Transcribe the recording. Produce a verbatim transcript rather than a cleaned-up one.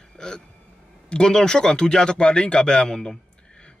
Gondolom sokan tudjátok már, de inkább elmondom.